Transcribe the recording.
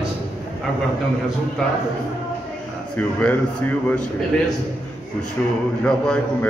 Aguardando o resultado. Silvério Silva chegou. Beleza. O show já vai começar.